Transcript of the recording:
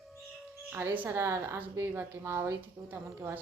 আর এছাড়া আর আসবেই বা কে, মামা বাড়ি থেকেও তেমন কেউ আসে।